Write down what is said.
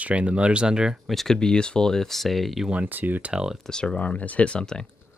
Strain the motor's under, which could be useful if, say, you want to tell if the servo arm has hit something.